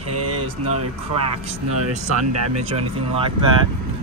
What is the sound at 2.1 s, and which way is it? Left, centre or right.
Speech, right.